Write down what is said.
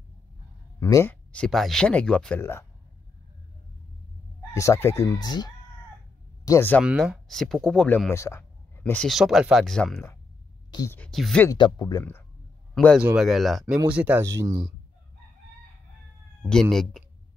Men, se pa jan nèg yo ap fè l la. E sa k fè ke m di, gen zam nan, se poko pwoblèm mwen sa. Men se sa w pral fè ak zam nan ki veritab pwoblèm nan. M pral di yon bagay la, menm Ozetazini, gen nèg.